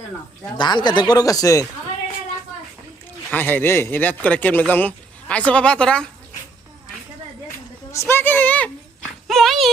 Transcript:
ধান খেতে করে গেছে। হ্যাঁ হ্যাঁ রে, এই রাত করে কেমনে যাবো? আইসো বাবা তোরা।